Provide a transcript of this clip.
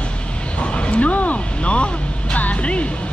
No. No? Barril.